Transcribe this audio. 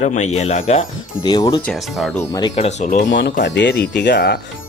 అయ్యేలాగా దేవుడు చేస్తాడు. మరి ఇక్కడ సొలొమోనుకు అదే రీతిగా.